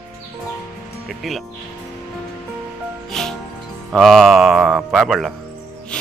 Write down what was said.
टट्टी ला. पांय पडला.